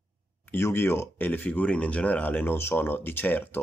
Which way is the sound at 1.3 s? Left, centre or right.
Left.